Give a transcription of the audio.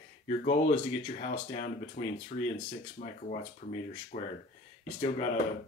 Your goal is to get your house down to between 3 and 6 microwatts per meter squared. You still got to